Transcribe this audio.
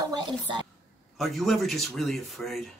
Wet inside. Are you ever just really afraid?